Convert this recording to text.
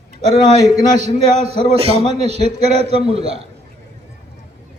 कारण हा एकनाथ शिंदे हा सर्वसामान्य शेतकऱ्याचा मुलगा आहे.